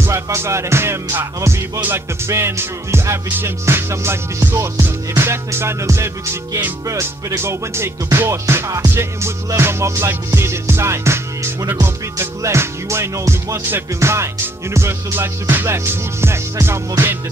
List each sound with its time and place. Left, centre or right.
0.0 s music: right